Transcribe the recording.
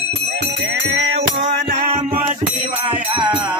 ఏ ఓ నమో శివాయ.